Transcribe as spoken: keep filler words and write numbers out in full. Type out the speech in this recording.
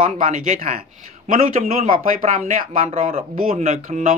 បាននិយាយថា មនុស្សចំនួនម្ភៃប្រាំនាក់បានរងរបួសនៅក្នុង